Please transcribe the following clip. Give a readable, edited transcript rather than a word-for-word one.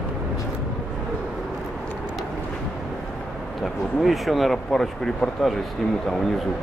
Так вот, ну еще, наверное, парочку репортажей сниму там внизу.